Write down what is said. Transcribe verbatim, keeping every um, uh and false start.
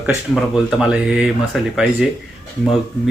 Customer बोलतं मला हे मसाले पाहिजे, मग मी.